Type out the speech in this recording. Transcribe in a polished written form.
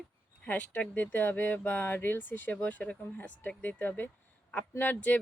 Hashtag দিতে হবে বা রিলস হিসেবেও সেরকম হ্যাশট্যাগ দিতে হবে। আপনার যে।